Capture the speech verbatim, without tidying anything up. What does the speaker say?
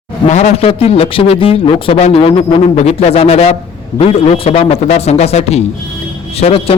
महाराष्ट्रातील लक्षवेधी लोकसभा निवडणूक म्हणून बघितल्या जाणाऱ्या बीड लोकसभा मतदारसंघासाठी शरदचंद्र.